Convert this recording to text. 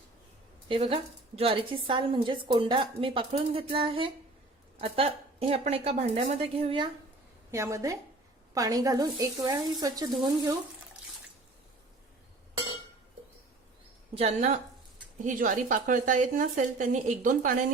हे बघा, ज्वारीची साल म्हणजेच कोंडा मी पाखळून घेतला आहे. आता हे आपण एका भांड्यामध्ये घेऊया. यामध्ये पाणी घालून एक वेळा ही स्वच्छ धुवून घेऊ. ज्यांना ही ज्वारी पाखळता येत नसेल त्यांनी एक दोन पाण्याने.